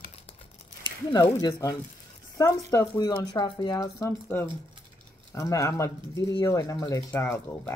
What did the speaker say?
You know, we just gonna, some stuff we gonna try for y'all. Some stuff I'm a video and I'm gonna let y'all go by.